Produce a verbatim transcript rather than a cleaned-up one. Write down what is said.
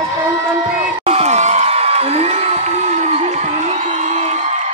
उन्हें अपनी मंजिल पाने के लिए।